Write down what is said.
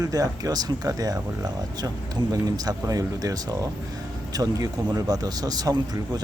대학교 상과대학을 나왔죠. 동백림 사건에 연루되어서 전기 고문을 받아서 성불구.